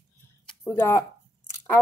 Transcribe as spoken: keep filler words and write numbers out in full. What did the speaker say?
We got